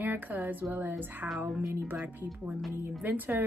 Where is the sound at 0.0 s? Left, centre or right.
Right.